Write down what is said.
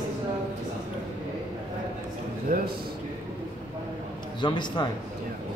This. Zombie style. Yeah.